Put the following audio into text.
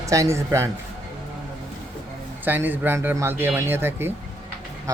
Chinese ব্র্যান্ডের মাল দিয়ে বানিয়ে থাকি।